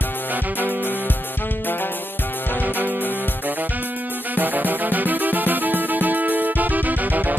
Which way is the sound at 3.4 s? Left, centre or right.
Right.